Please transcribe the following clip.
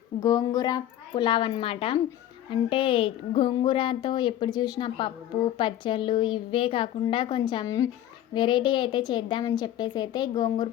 గోంగూర పులావ్ అనమాట. అంటే గోంగూరతో ఎప్పుడు చూసినా పప్పు పచ్చళ్ళు ఇవే కాకుండా కొంచెం వెరైటీ అయితే చేద్దామని చెప్పేసి అయితే గోంగూర.